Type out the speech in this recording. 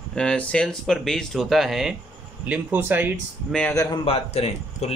Sales पर based होता है। लिम्फोसाइट्स में अगर हम बात करें तो।